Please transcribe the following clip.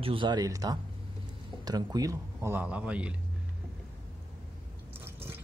De usar ele, tá? Tranquilo? Olha lá, lá vai ele.